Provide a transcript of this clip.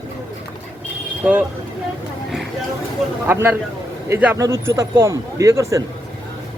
তো আপনার এই যে আপনার উচ্চতা কম, বিয়ে করছেন?